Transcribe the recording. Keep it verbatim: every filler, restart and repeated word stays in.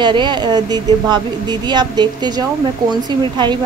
अरे दीदी, भाभी, दीदी आप देखते जाओ मैं कौन सी मिठाई।